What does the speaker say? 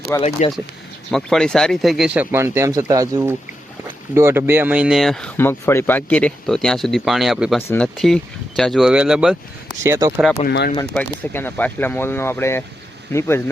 લાગ્યા છે. મગફળી સારી થઈ ગઈ છે, પણ તેમ છતાં હજુ 1.5-2 મહિને મગફળી પાકી રહે, તો ત્યાં સુધી પાણી આપણી પાસે નથી જાજુ અવેલેબલ છે તો ખરા, પણ માંડ માંડ પાકી શકે અને પાછલા મોલનો આપણે નીપજ.